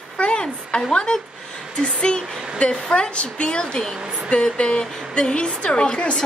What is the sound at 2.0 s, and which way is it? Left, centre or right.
A woman's voice, left.